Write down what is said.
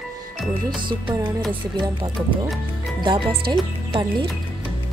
ஒரு சூப்பரான ரெசிபி தான் பார்க்க போகிறோம். தாபா ஸ்டைல் பன்னீர்.